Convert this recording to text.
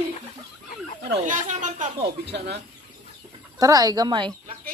Ano? Oh, bigsa na. Tara ay gamay.